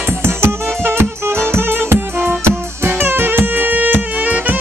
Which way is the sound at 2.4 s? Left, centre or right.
Right.